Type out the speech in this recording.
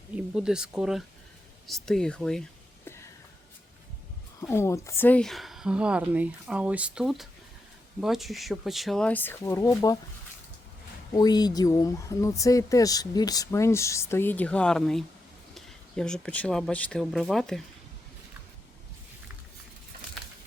І буде скоро стиглий. О, цей гарний. А ось тут бачу, що почалась хвороба оїдіум. Ну, цей теж більш-менш стоїть гарний. Я вже почала, бачите, обривати.